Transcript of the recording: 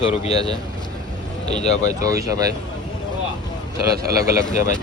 રૂપિયા છે. થઈ જાઓ ભાઈ, 2400 ભાઈ. સરસ, અલગ અલગ છે ભાઈ.